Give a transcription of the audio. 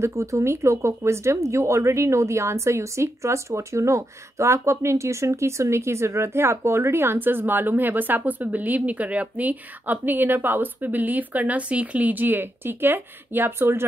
The Kuthumi, Cloak of Wisdom, you already know the answer you seek, trust what you know. तो आपको अपने intuition की सुनने की ज़रूरत है, आपको ऑलरेडी आंसर्स मालूम है, बस आप उस पर बिलीव नहीं कर रहे। अपनी इनर पावर्स पे बिलीव करना सीख लीजिए, ठीक है। या आप सोल।